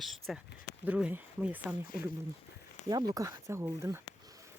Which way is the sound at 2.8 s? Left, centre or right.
Right.